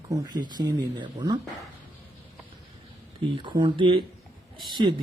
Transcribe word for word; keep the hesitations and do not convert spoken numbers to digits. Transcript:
ခွန်ဖြစ်ခြင်းနေနဲ့ပေါ့နော်ဒီခွန်တစ်ရှစ်။